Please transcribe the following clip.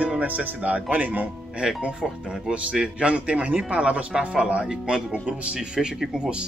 Necessidade. Olha, irmão, é reconfortante. Você já não tem mais nem palavras para falar, e quando o grupo se fecha aqui com você,